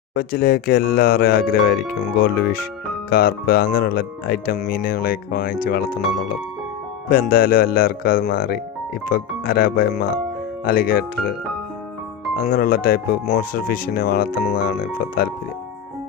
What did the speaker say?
കൊച്ചിലേക്ക് എല്ലാവരുടെയും ആഗ്രഹമായിരിക്കും gold fish, carp അങ്ങനെയുള്ള item മീനുകളെയൊക്കെ വാങ്ങിച്ച് വളർത്തണമെന്നുള്ളത്. ഇപ്പോൾ എന്തായാലും എല്ലാവർക്കും അത് മാറി. ഇപ്പോൾ അരാപൈമ, അലിഗേറ്റർ അങ്ങനെയുള്ള ടൈപ്പ് മോൺസ്റ്റർ ഫിഷിനെ വളർത്തണമെന്നാണ് ഇപ്പോൾ താല്പര്യം.